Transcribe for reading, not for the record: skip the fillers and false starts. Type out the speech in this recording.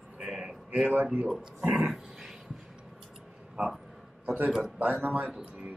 平和利用。例えばダイナマイトという。